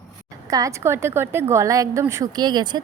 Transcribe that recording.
কাজ করতে করতে গলা একদম শুকিয়ে গেছে।